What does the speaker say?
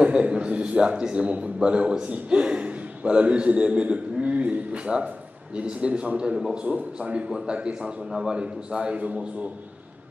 Même si je suis artiste et mon footballeur aussi. Voilà, lui, je l'ai aimé depuis et tout ça. J'ai décidé de chanter le morceau sans lui contacter, sans son aval et tout ça. Et le morceau.